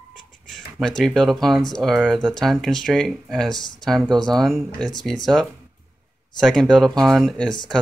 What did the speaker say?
My three build upons are the time constraint. As time goes on, it speeds up. Second build upon is